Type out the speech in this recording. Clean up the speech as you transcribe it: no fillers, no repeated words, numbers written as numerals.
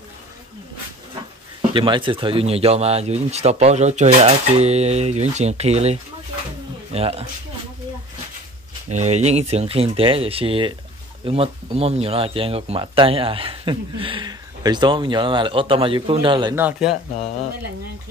Chỉ mấy sự thời gian nhiều do mà dù những tao bao rồi chơi á thì dù những chuyện khi đi. Dạ. Nhưng ít chuyện khi thế thì ước mất nhiều là chuyện có mà tay à. Phải tao nhiều mà ô tô mà dù cũng đâu lấy nó thế đó.